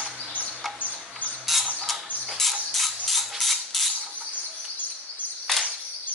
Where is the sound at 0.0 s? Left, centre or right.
Right.